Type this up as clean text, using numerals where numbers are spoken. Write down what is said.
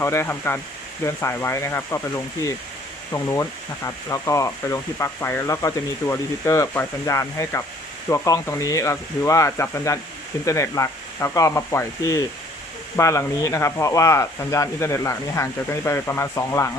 เขาได้ทำการเดินสายไว้นะครับ ก็ไปลงที่ ตรงนู้นนะครับ แล้วก็ไปลงที่ปลั๊กไฟ แล้วก็จะมีตัว repeater ปล่อยสัญญาณให้กับตัวกล้องตรงนี้หรือว่าจับสัญญาณอินเทอร์เน็ตหลัก แล้วก็มาปล่อยที่ บ้านหลังนี้นะครับ เพราะว่าสัญญาณอินเทอร์เน็ตหลักนี้ห่างจากตรงนี้ไปประมาณ 2 หลัง